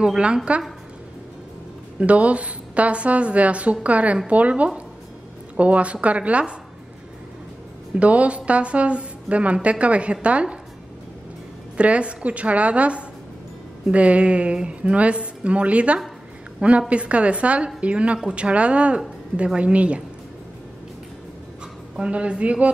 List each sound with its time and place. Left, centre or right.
0.5 s speech: right
2.0 s speech: right
7.9 s speech: right
11.7 s a woman's voice: right
21.9 s speech: right